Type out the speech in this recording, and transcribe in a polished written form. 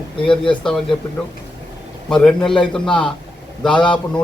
Clear చేస్తామని చెప్పిండు. మరి 2 నెలలు అవుతున్నా దాదాపు.